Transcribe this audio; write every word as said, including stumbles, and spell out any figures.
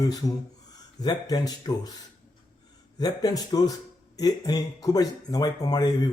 જોઈશું left hand stores. Left hand stores એ અહીં ખૂબ જ નવાઈ પમાડે એવી.